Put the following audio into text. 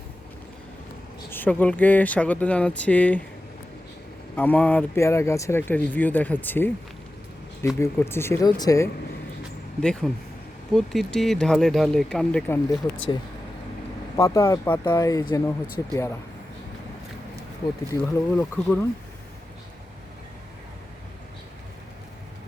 সকলকে স্বাগত জানাচ্ছি। আমার পেয়ারা গাছের একটা রিভিউ দেখাচ্ছি, রিভিউ করছি। সেটা হচ্ছে, দেখুন প্রতিটি ঢালে ঢালে কাণ্ডে কাণ্ডে হচ্ছে, পাতায় পাতায় যেন হচ্ছে পেয়ারা। প্রতিটি ভালোভাবে লক্ষ্য করুন।